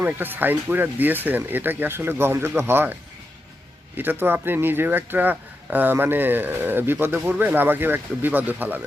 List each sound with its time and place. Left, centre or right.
0.0 s speech: right